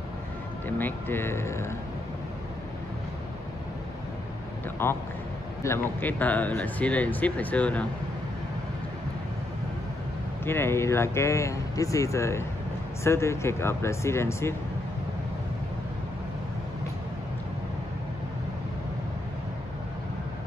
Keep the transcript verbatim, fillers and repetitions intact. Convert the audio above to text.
They make the the oak là một cái tờ là citizenship hồi xưa nè. Cái này là cái this is the certificate of the citizenship.